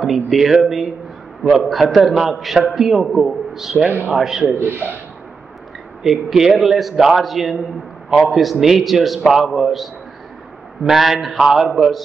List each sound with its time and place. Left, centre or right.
0.0 s a man's voice: centre
4.6 s speech: right
6.0 s a man's voice: centre